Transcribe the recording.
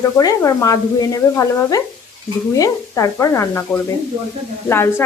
করে এবার মা ধুয়ে নেবে ভালোভাবে, ধুয়ে তারপর রান্না করবে। লাল শাক।